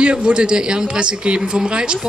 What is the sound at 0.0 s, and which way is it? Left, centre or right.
A man's voice, right.